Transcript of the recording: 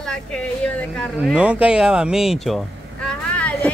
La que iba de carro. Nunca llegaba Mincho. Ajá.